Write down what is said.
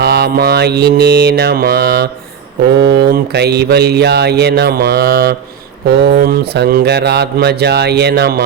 காமாயினே நம. ஓம் கைவல்யாய நம. ஓம் சங்கராத்மஜாய நம.